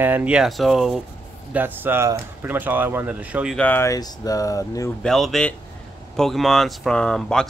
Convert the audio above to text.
And yeah, so that's pretty much all I wanted to show you guys. The new Velvet Pokemons from Box.